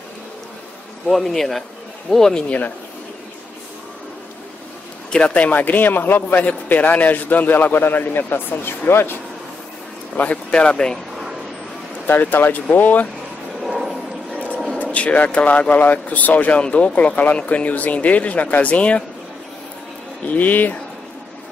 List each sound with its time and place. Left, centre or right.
1.0 s speech: centre
5.1 s a man's voice: left
10.1 s a man's voice: left
10.5 s speech: centre
12.1 s a man's voice: left
13.6 s a sound: centre
14.8 s a man's voice: left
20.2 s a man's voice: left